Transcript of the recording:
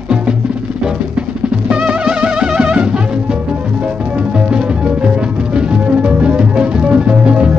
(no speech)